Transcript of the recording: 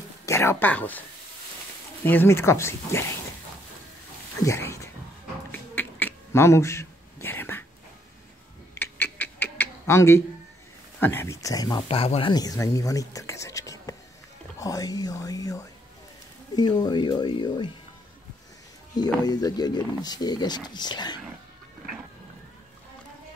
Gyere apához! Nézd, mit kapsz itt, gyere ide! Gyere ide! Mamus, gyere már! Angi! Ha ne viccelj ma apával, hát nézd meg, mi van itt a kezecskében. Ajjajjaj! Jaj, jaj, jaj! Jaj, ez a gyönyörűséges kislány!